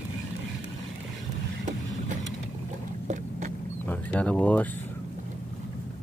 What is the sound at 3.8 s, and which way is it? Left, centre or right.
Speech, centre.